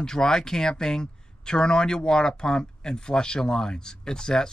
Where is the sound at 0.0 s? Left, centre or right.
Centre.